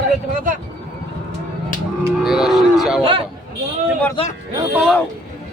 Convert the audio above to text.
82 চাওয়া দাম।